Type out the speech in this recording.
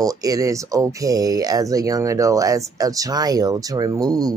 It is okay as a young adult, as a child, to remove